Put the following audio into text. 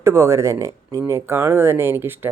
പോകരുത് എന്നെ, നിന്നെ കാണുന്നത് തന്നെ എനിക്കിഷ്ടമല്ല.